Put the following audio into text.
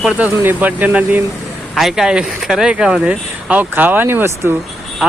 पडतस म्हणे बड्डे ना दिन आहे काय, खरं आहे का म्हणे? अहो, खावानी वस्तू.